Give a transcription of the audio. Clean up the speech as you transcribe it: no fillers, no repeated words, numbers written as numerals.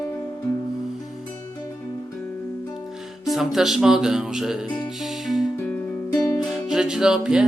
Sam też mogę żyć, żyć dopiero.